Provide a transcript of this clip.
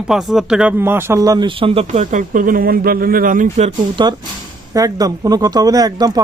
5,000 টাকা। মাশাল্লাহ, নিঃসন্দেহে আপনারা কালেক্ট করবেন ওমান ব্লাডলাইনের রানিং পেয়ার কবুতর, একদম কোনো কথা হবে না, একদম।